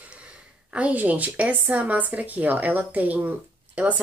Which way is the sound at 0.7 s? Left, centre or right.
Centre.